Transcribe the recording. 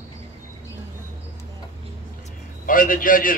Are the judges